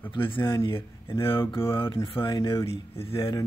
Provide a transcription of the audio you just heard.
of lasagna, and I'll go out and find Odie. Is that